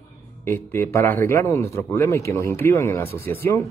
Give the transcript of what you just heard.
Para arreglar nuestros problemas y que nos inscriban en la asociación.